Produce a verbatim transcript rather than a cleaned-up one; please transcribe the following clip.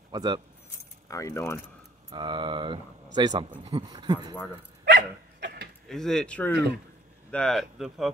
What's up? How you doing? Uh, say something. Wagga wagga. Uh, is it true that the puppy?